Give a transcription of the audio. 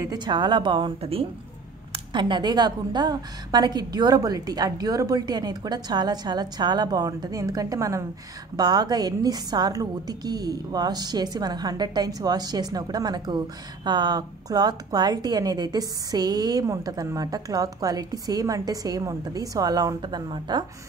అయితే చాలా బాగుంటుంది. అండ్ అదే కాకుండా మనకి డ్యూరబిలిటీ, ఆ డ్యూరబిలిటీ అనేది కూడా చాలా చాలా చాలా బాగుంటుంది. ఎందుకంటే మనం బాగా ఎన్నిసార్లు ఉతికి వాష్ చేసి మనం 100 టైమ్స్ వాష్ చేసినా కూడా మనకు క్లాత్ క్వాలిటీ అనేది అయితే సేమ్ ఉంటుంది అనమాట. Cloth quality same అంటే సేమ్ ఉంటుంది. సో అలా ఉంటుంది అనమాట.